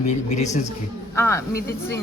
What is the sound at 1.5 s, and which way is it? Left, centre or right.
Speech, left.